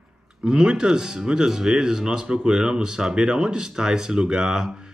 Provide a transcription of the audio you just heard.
Muitas, muitas vezes nós procuramos saber aonde está esse lugar.